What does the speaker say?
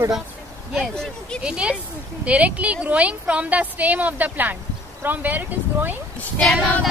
Yes, it is directly growing from the stem of the plant. From where it is growing? Stem of.